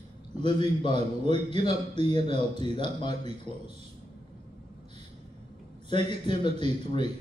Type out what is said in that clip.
Living Bible. Well, get up the NLT. That might be close. 2 Timothy 3.